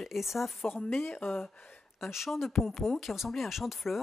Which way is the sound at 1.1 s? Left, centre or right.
Left.